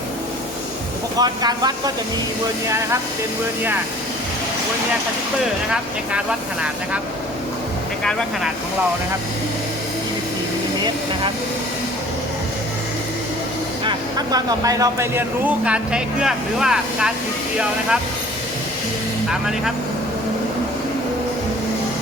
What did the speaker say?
อุปกรณ์การวัดก็จะมีเวอร์เนียนะครับ เป็นเวอร์เนีย caliper นะครับ ในการวัดขนาดนะครับ ในการวัดขนาดของเรานะครับ 24มิลลิเมตรนะครับ ขั้นตอนต่อไปเราไปเรียนรู้การใช้เครื่องหรือว่าการติดเกลียวนะครับ ตามมาเลยครับ